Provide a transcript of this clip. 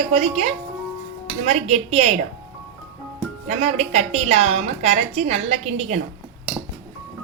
கொதிக்க இந்த மாதிரி கெட்டியாயிடும். நம்ம அப்படி கட்டி இல்லாமல் கரைச்சி நல்லா கிண்டிக்கணும்.